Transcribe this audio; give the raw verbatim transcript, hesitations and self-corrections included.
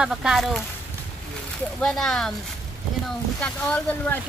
Avocado. When um, you know, because all the ripe.